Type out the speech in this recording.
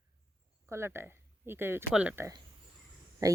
കൊല്ലട്ടെ, ഈ കൈ വെച്ച് കൊല്ലട്ടെ.